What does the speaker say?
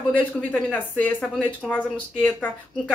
Sabonete com vitamina C, sabonete com rosa mosqueta, com